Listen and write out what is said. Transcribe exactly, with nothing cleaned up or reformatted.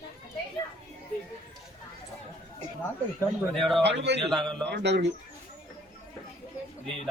పదిహేడవ వార్డు విద్యానగర్లో ఇది.